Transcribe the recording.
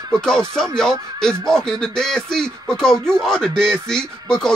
Because some of y'all is walking in the Dead Sea because you are the Dead Sea, because